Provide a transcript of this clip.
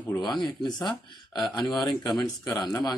පුළුවන්. ඒක නිසා අනිවාර්යෙන් කමෙන්ට්ස් කරන්න. මං.